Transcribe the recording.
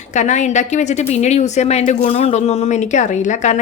കാരണം ആ ഉണ്ടാക്കി വെച്ചിട്ട് പിന്നീട് യൂസ് ചെയ്യുമ്പോൾ അതിന്റെ ഗുണമുണ്ടോന്നൊന്നും എനിക്കറിയില്ല. കാരണം